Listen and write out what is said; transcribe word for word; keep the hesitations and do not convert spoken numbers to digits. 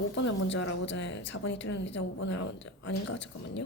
오 번을 먼저 알아보잖아요. 사 번이 틀렸는데 오 번을 먼저 아닌가? 잠깐만요.